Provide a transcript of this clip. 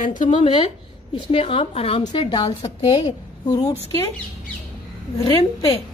एंथेमम है, इसमें आप आराम से डाल सकते हैं रूट्स के रिम पे।